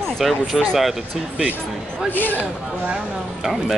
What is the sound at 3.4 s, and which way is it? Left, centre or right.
Speech, centre.